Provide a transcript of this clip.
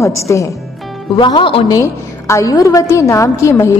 पहुंचते हैं। वहां उन्हें आयुर्वती नाम की महिला।